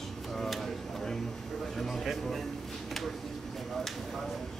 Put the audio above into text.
Raymond K4.